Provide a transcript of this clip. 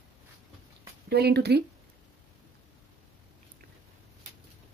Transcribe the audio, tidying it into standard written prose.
12 into 3.